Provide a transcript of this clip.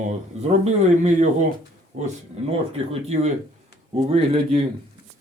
Зробили ми його, ось ножки хотіли у вигляді.